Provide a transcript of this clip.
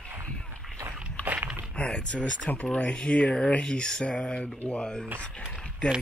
Alright, so this temple right here, he said, was dedicated.